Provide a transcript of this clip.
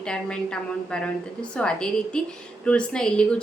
Retirement amount ಬರೋವಂಥದ್ದು. So ಅದೇ ರೀತಿ ರೂಲ್ಸ್ನ ಇಲ್ಲಿಗೂ.